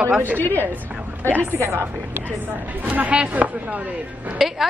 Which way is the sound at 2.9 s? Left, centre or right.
Right.